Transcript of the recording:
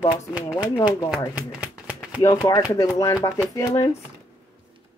Boss man, why you on guard here? You on guard because they was lying about their feelings?